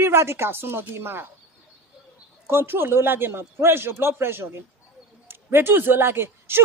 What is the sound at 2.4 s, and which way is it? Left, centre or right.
Speech, right.